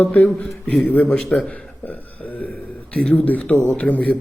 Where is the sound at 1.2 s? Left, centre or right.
Centre.